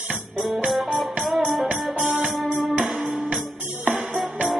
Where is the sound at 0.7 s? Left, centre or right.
Centre.